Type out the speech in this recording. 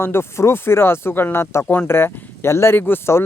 ಒಂದು ಪ್ರೂಫ್ ಇರೋ ಹಸುಗಳನ್ನ ತಗೊಂಡ್ರೆ ಎಲ್ಲರಿಗೂ.